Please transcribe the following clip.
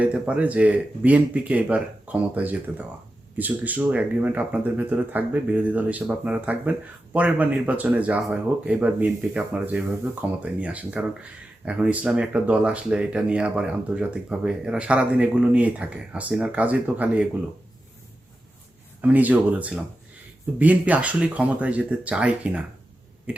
যেতে পারে যে বিএনপিকে এবার ক্ষমতায় যেতে দেওয়া। কিছু কিছু এগ্রিমেন্ট আপনাদের ভেতরে থাকবে, বিরোধী দল হিসেবে আপনারা থাকবেন, পরের বার নির্বাচনে যা হয় হোক, এবার বিএনপিকে আপনারা যেভাবে ক্ষমতায় নিয়ে আসেন। কারণ এখন ইসলামী একটা দল আসলে এটা নিয়ে আবার আন্তর্জাতিকভাবে এরা সারাদিন এগুলো নিয়েই থাকে, হাসিনার কাজই তো খালি এগুলো। আমি নিজেও বলেছিলাম, বিএনপি আসলে ক্ষমতায় যেতে চায় কিনা। এটা।